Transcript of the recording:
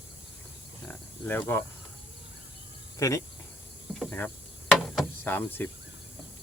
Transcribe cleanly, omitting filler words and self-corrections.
แล้วก็ แค่นี้ นะครับ 30